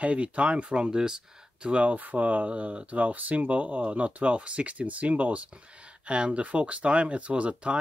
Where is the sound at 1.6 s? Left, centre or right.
Right.